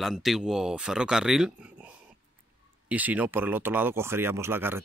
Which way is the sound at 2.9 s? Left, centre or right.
Centre.